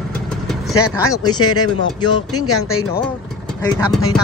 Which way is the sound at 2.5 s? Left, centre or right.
Left.